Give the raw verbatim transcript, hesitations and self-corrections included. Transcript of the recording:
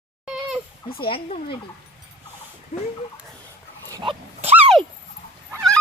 হয়েছে, একদম রেডি।